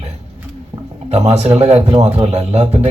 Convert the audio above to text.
തമാശകളുടെ കാര്യത്തിൽ മാത്രമല്ല, എല്ലാത്തിന്റെ.